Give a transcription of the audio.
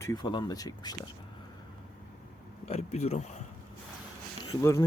Tüy falan da çekmişler. Garip bir durum. Sularını